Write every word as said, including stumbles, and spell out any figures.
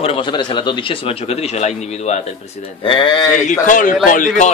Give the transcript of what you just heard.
Vorremmo sapere se la dodicesima giocatrice l'ha individuata il presidente. Eh, se il colpo, il colpo.